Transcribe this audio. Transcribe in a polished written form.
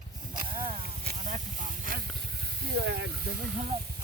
আমার এক একদমই।